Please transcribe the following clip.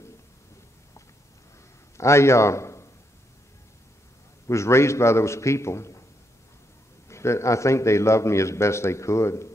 I was raised by those people. I think they loved me as best they could.